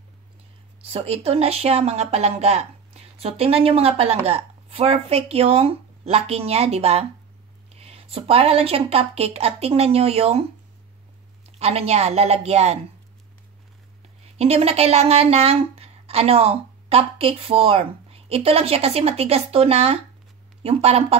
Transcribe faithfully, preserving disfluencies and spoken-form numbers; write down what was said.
So, ito na siya mga palangga. So, tingnan nyo mga palangga. Perfect yung laki niya, di ba? So, para lang siyang cupcake at tingnan nyo yung ano niya, lalagyan. Hindi mo na kailangan ng ano, cupcake form. Ito lang siya kasi matigas to na yung parang